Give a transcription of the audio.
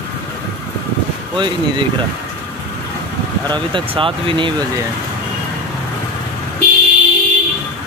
कोई नहीं दिख रहा। और अभी तक 7 भी नहीं बजे हैं।